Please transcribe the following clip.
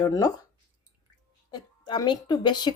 জন্য। আমি একটু বেশি।